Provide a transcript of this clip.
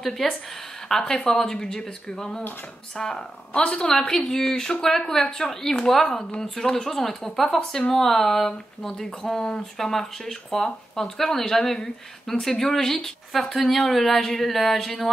Pièce. Après il faut avoir du budget parce que vraiment ça... Ensuite on a pris du chocolat couverture ivoire, donc ce genre de choses on les trouve pas forcément dans des grands supermarchés je crois. Enfin, en tout cas j'en ai jamais vu. Donc c'est biologique, pour faire tenir la génoise.